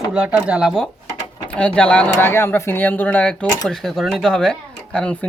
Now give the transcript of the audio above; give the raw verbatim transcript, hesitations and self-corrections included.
চুলাটা জ্বালাবো। জ্বালানোর আগে আমরা ফিনিয়াম দুটোটা একটু পরিষ্কার করে নিতে হবে, কারণ।